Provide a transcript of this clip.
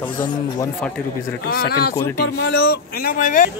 1140 rupees rate, second quality.